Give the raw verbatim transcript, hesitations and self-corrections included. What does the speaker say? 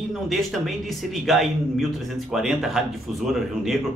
E não deixe também de se ligar aí em mil trezentos e quarenta, Rádio Difusora Rio Negro.